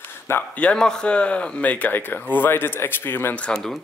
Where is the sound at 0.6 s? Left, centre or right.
Centre; by 3.3 s left.